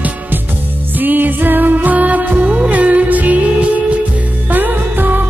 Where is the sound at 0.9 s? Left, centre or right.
Right.